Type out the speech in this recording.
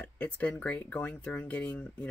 It's been great going through and getting,